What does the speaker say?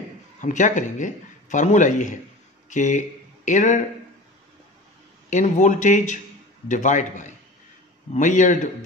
हम क्या करेंगे, फार्मूला ये है कि error in voltage divide by measured।